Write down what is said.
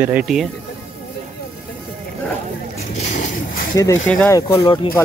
Variety है। ये देखिएगा एक और लोट की।